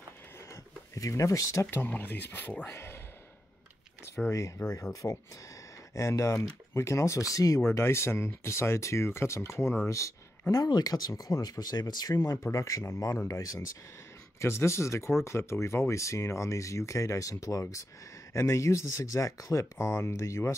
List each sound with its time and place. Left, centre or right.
0.5 s a sound: left
1.7 s speech: left
4.1 s speech: left
7.6 s speech: left
10.5 s speech: left